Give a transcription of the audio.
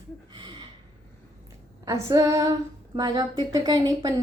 असं माझ्या बाबतीत तर काही नाही, पण.